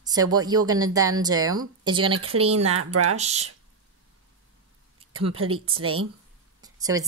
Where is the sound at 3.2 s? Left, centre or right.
Centre.